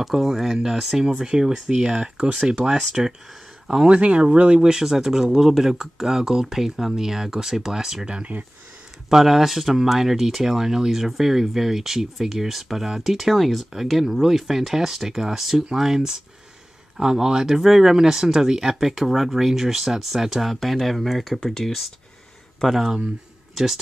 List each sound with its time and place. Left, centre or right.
0.0 s speech: centre
2.1 s speech: right
3.9 s speech: right
4.6 s speech: centre
9.1 s speech: centre